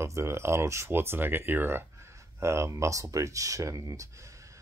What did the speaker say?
Of the Arnold Schwarzenegger era, Muscle Beach and